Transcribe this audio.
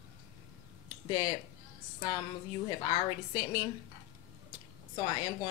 that some of you have already sent me. So I am going